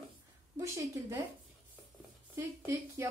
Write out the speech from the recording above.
Bu şekilde tek tek.